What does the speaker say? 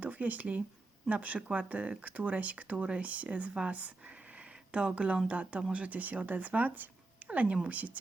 Jeśli na przykład któryś z Was to ogląda, to możecie się odezwać, ale nie musicie.